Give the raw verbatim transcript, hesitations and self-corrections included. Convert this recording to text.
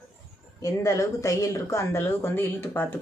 எந்த அளவுக்கு தையல் இருக்கோ அந்த அளவுக்கு வந்து இழுத்து பார்த்து.